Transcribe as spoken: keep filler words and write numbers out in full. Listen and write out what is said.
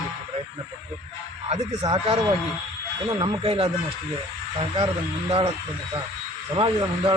ಪ್ರಯತ್ನಪಟ್ಟು ಅದಕ್ಕೆ ಸಹಕಾರವಾಗಿ ಏನೋ ನಮ್ಮ ಕೈಲಾದ ಮಟ್ಟಿಗೆ ಸಹಕಾರದ ಮುಂದಾಳತ್ವದ ಸಮಾಜದ ಮುಂದಾಳ.